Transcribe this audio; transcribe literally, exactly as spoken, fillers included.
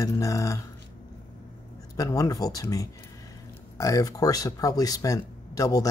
uh, it's been wonderful to me. I, of course, have probably spent double that.